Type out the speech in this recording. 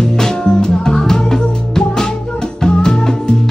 Your eyes are wide, your heart is.